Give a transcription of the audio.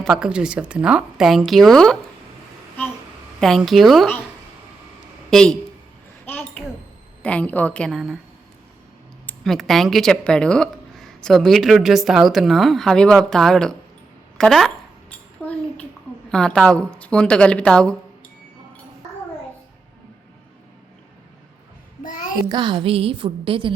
పక్కకు చూసి చెప్తున్నావు. Thank you, thank you. ఏయ్ thank you. Okay నాన్న, మీకు thank you చెప్పాడు. So beetroot juice తాగుతున్నాం. హవిబాబు తాగడు కదా? తాగు, స్పూన్తో కలిపి తాగు. ఇంకా హవి ఫుడ్డే.